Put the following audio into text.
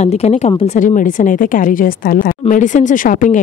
అందుకని compulsory medicine అయితే carry చేస్తాను. Medicines shopping.